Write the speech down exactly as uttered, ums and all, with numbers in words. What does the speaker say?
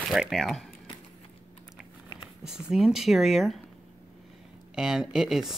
right now. This is the interior, and it is